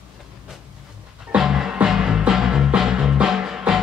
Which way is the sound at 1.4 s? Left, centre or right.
Centre.